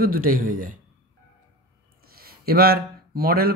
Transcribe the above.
দুটাই হয়ে যায়। এবার মডেল।